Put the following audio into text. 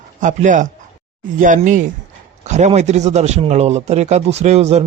आपल्या यांनी खऱ्या मैत्रीचं दर्शन घडवलं, तर एका दुसऱ्या युजरने.